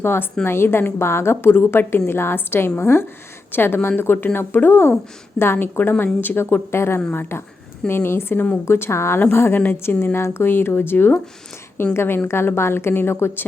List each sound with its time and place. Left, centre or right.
0.0 s a woman's voice: left